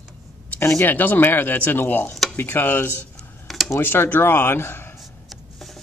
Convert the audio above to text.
And again, it doesn't matter that it's in the wall, because when we start drawing,